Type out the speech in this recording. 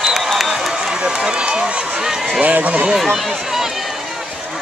Flag on the play.